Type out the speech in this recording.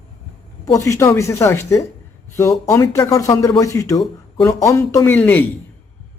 25তম বিশেষে আসছে। সো অমিত্রাক্ষর ছন্দের বৈশিষ্ট্য কোনো অন্তমিল নেই।